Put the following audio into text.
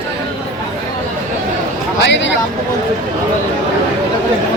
ভাই।